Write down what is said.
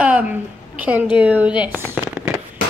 Can do this.